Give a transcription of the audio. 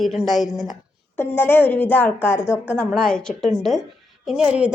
എത്തിയിട്ടുണ്ടായിരുന്നില്ല. അപ്പം ഇന്നലെ ഒരുവിധ ആൾക്കാരതൊക്കെ നമ്മൾ അയച്ചിട്ടുണ്ട്. ഇനി ഒരുവിധ.